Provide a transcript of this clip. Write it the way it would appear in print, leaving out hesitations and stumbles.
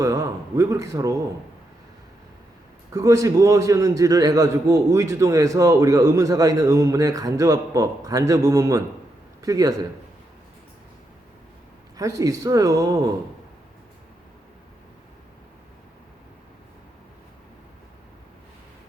거야? 왜 그렇게 살아? 그것이 무엇이었는지를 해가지고 의주동에서 우리가 의문사가 있는 의문문의 간접어법, 간접 의문문 필기하세요. 할 수 있어요.